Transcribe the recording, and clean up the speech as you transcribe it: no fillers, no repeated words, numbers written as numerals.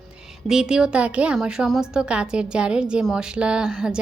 দ্বিতীয় তাকে আমার সমস্ত কাচের জারের যে মশলা।